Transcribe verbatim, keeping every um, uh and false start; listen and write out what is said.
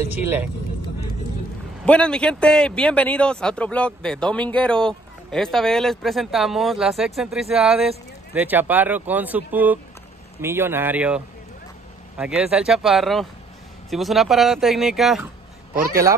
Chile. Buenas, mi gente, bienvenidos a otro vlog de Dominguero. Esta vez les presentamos las excentricidades de Chaparro con su Puch millonario. Aquí está el Chaparro. Hicimos una parada técnica porque la